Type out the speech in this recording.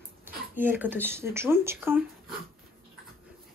Елька тут с Джунчиком.